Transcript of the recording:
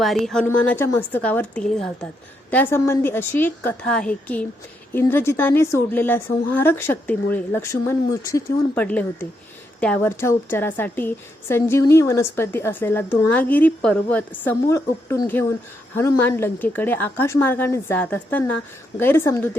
वारी हनुमानाच्या मस्तकावर तेल घालतात. त्यासंबंधी अशी एक कथा आहे की इंद्रजिताने सोडलेल्या संहारक शक्तीमुळे लक्ष्मण मूर्छित येऊन पडले होते. त्यावरच्या उपचारासाठी संजीवनी वनस्पती असलेला द्रोणागिरी पर्वत समूळ उपटून घेऊन हनुमान लंकेकडे आकाशमार्गाने जात असताना गैरसमजुती.